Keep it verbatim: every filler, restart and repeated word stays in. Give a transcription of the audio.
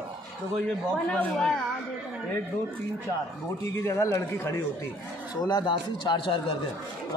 देखो ये बॉक्स बना हुआ है, हाँ, देख रहे हैं। एक दो तीन चार, गोटी की जगह लड़की खड़ी होती, सोलह दासी चार चार करके।